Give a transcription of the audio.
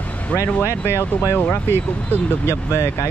Land Rover SV Autobiography cũng từng được nhập về cái.